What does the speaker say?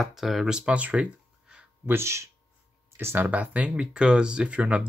Response rate, which is not a bad thing because if you're not